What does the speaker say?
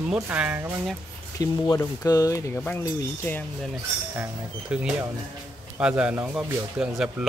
1A các bác nhé. Khi mua động cơ ấy thì các bác lưu ý cho em đây này, hàng này của thương hiệu này, bao giờ nó có biểu tượng dập.